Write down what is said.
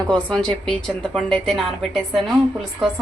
కోసం చెప్పి చింతపండు అయితే నానబెట్టేశాను పులుసు కోసం.